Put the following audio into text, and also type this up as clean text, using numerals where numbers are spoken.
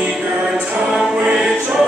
Eager tongue.